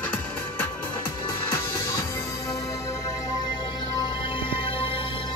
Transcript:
(no speech)